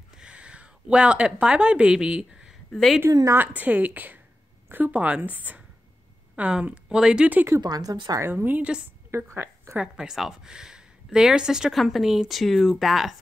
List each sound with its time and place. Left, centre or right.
0.2 s a woman's voice: centre
2.7 s speech: centre
3.1 s speech: right
3.3 s a woman's voice: right
7.6 s speech: right
8.2 s a woman's voice: right
8.5 s a woman's voice: centre
9.1 s speech: right
9.8 s speech: centre